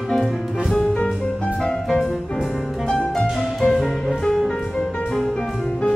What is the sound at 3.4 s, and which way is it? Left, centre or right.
Music, centre.